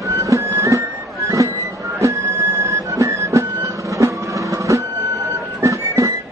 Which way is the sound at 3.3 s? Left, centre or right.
Right.